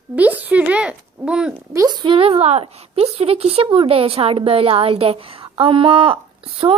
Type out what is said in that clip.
Bir sürü var. Bir sürü kişi burada yaşardı böyle halde. Ama sonra.